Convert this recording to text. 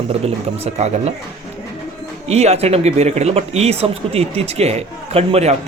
ಸಂದರ್ಭದಲ್ಲಿ ನಿಮ್ಗೆ ಗಮನಿಸೋಕ್ಕಾಗಲ್ಲ. ಈ ಆಚರಣೆ ನಮಗೆ ಬೇರೆ ಕಡೆ ಇಲ್ಲ. ಬಟ್ ಈ ಸಂಸ್ಕೃತಿ ಇತ್ತೀಚೆಗೆ ಕಣ್ಮರೆ ಆಗ್ತಾ.